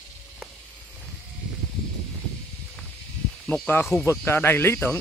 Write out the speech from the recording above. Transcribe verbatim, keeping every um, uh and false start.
Một khu vực đầy lý tưởng.